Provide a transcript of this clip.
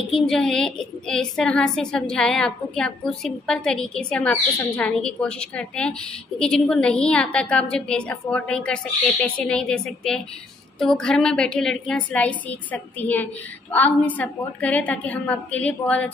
लेकिन जो है इस तरह से समझाएं आपको कि आपको सिंपल तरीके से हम आपको समझाने की कोशिश करते हैं, क्योंकि जिनको नहीं आता काम, जो अफोर्ड नहीं कर सकते, पैसे नहीं दे सकते, तो वो घर में बैठे लड़कियां सिलाई सीख सकती हैं। तो आप हमें सपोर्ट करें ताकि हम आपके लिए बहुत।